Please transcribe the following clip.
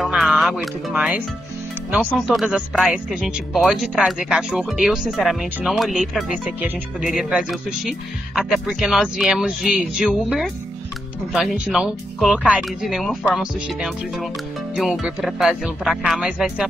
Na água e tudo mais. Não são todas as praias que a gente pode trazer cachorro. Eu, sinceramente, não olhei pra ver se aqui a gente poderia trazer o Sushi, até porque nós viemos de Uber, então a gente não colocaria de nenhuma forma o Sushi dentro de um Uber pra trazê-lo pra cá, mas vai ser a